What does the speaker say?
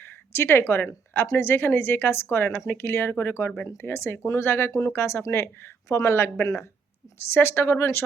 যেটাই করেন, আপনি যেখানে যে কাজ করেন আপনি ক্লিয়ার করে করবেন, ঠিক আছে? কোনো জায়গায় কোনো কাজ আপনি ফর্মাল লাগবেন না, চেষ্টা করবেন।